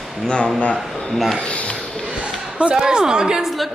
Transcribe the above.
No, I'm not. I'm not. How Sorry, come? Stockings look.